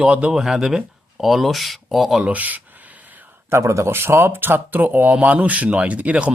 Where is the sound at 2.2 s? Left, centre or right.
Right.